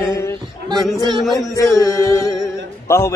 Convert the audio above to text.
मंजिल मंजिल। Baahubali.